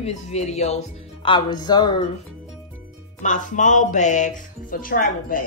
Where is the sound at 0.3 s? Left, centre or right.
Left.